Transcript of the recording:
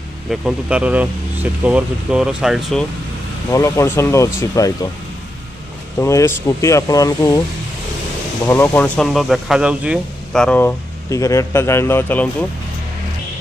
ଦେଖନ୍ତୁ, ତାର seat cover fit cover, side show ଭଲ କଣ୍ଡିସନର ଅଛି ପ୍ରାୟତଃ। ତେଣୁ ଏ ସ୍କୁଟି ଆପଣମାନଙ୍କୁ ଭଲ କଣ୍ଡିସନର ଦେଖାଯାଉଛି। ତାର ଟିକେ ରେଟ୍ଟା ଜାଣିନେବା ଚାଲନ୍ତୁ।